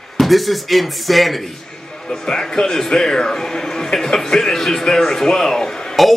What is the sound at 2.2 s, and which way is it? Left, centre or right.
A man's voice, left.